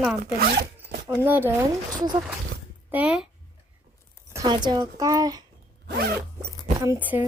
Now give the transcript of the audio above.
안 빼네. 오늘은 추석 때 가져갈, 아니, 아무튼.